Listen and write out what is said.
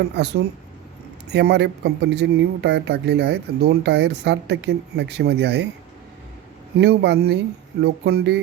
असून MRF कंपनीचे new tyre टाकलेले आहेत. दोन टायर 60% नक्षीमध्ये आहे. न्यू बांधणी, लोखंडी.